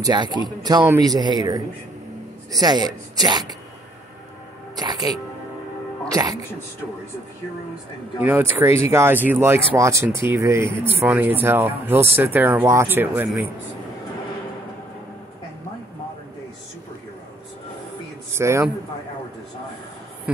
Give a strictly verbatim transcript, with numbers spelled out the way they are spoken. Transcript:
Jackie. Tell him he's a hater. Say it. Jack. Jackie. Jack. You know what's crazy, guys? He likes watching T V. It's funny as hell. He'll sit there and watch it with me. And might modern-day superheroes be See him? inspired by our desire?